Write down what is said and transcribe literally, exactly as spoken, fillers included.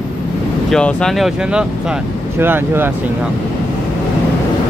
九三六圈的在秋站秋站信号。